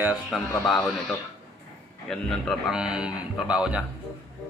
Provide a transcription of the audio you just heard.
Ng trabaho nito. Ganun ang trabaho niya.